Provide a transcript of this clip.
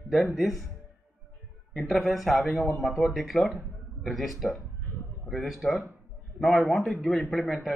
Then this interface having a one method declared, register. Now I want to give an